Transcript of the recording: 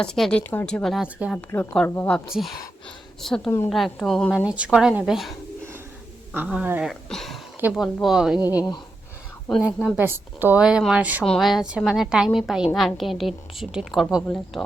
আজকে এডিট করছি বলে আজকে আপলোড করবো ভাবছি। সো তোমরা একটু ম্যানেজ করে নেবে। আর কি বলবো, অনেক না ব্যস্ত আমার সময় আছে, মানে টাইমই পাই না আর কি এডিট করবো বলে। তো।